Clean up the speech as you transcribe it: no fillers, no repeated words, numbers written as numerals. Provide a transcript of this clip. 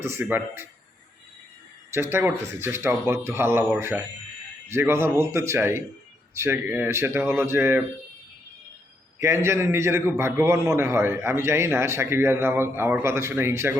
করতেছি, বাট চেষ্টা করতেছি, চেষ্টা অব্যাহত, আল্লাহ ভরসা। যে কথা বলতে চাই সেটা হলো যে কেন জানি নিজের খুব ভাগ্যবান মনে হয়। আমি জানি না সাকিবিয়ান আমার কথা শুনে হিংসা।